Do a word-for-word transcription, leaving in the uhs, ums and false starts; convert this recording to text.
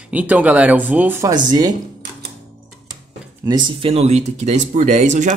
Então, galera, eu vou fazer nesse fenolito aqui dez por dez. Eu já